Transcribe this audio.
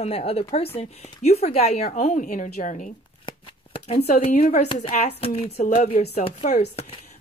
On that other person, you forgot your own inner journey. And so the universe is asking you to love yourself first.